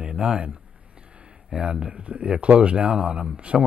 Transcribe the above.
And it closed down on them somewhere.